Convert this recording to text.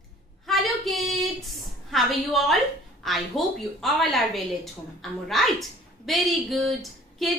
Hello kids, how are you all? I hope you all are well at home. Am I right? Very good. Kids,